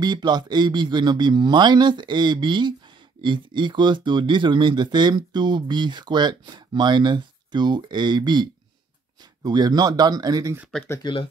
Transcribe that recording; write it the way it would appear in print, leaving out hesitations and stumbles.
Plus ab is going to be minus ab is equals to, this remains the same, 2b squared minus 2ab. So we have not done anything spectacular.